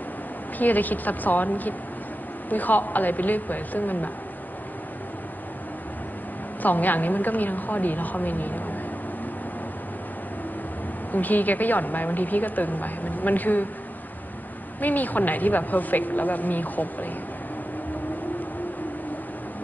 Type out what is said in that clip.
พี่ก็จะคิดซับซ้อนคิด วิเคราะห์อะไรไปเรื่อยเปื่อยซึ่งมันแบบ สองอย่างนี้มันก็มีทั้งข้อดีและข้อไม่ดีนึกออกไหม บางทีแกก็หย่อนไปบางทีพี่ก็ตึงไปมันคือ ไม่มีคนไหนที่แบบ perfect แล้วแบบมีครบอะไรอย่างเงี้ย